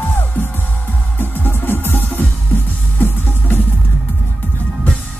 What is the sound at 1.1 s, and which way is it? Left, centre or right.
Music, left.